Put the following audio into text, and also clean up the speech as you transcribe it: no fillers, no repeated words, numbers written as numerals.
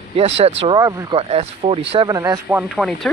Yes, sets arrived. We've got S47 and S122.